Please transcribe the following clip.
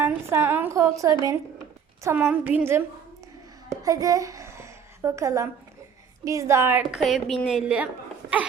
Sen ön koltuğa bin. Tamam, bindim. Hadi bakalım. Biz de arkaya binelim.